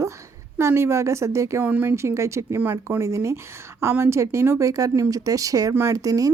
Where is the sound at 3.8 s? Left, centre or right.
Right.